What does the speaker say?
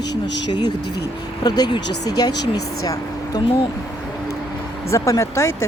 Що їх дві. Продають же сидячі місця. Тому запам'ятайте.